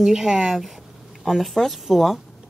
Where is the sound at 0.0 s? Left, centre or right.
Centre.